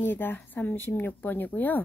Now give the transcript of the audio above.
36번이고요.